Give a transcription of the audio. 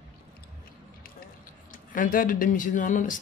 Haddaa dhadhamisid waa non.